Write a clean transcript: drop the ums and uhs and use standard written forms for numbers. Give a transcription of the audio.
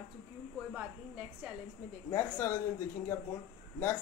चुकी हूँ, कोई बात नहीं, नेक्स्ट चैलेंज में देखेंगे। नेक्स्ट चैलेंज में देखेंगे आप कौन नेक्स्ट।